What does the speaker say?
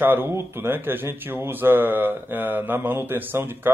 Charuto, né, que a gente usa na manutenção de carro.